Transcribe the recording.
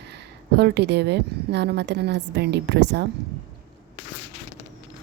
ಹೊರಟಿದ್ದೇವೆ, ನಾನು ಮತ್ತು ನನ್ನ ಹಸ್ಬೆಂಡ್ ಇಬ್ಬರು ಸಹ.